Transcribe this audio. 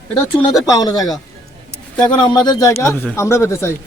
এটা হচ্ছে ওনাদের পাওনা জায়গা। তো এখন আমাদের জায়গা আমরা পেতে চাই।